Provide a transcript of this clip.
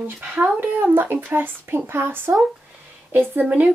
Powder, I'm not impressed. Pink Parcel. It's the Manuka.